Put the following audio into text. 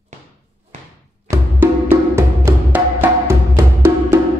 (no speech)